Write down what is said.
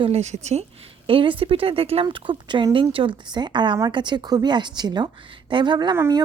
চলে এসেছি। এই রেসিপিটা দেখলাম খুব ট্রেন্ডিং চলতেছে আর আমার কাছে খুবই আসছিল, তাই ভাবলাম আমিও।